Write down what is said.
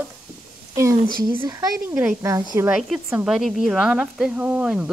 And she's hiding right now. She like it somebody be run after her and